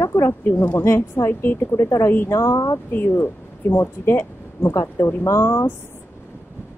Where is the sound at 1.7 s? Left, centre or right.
Left.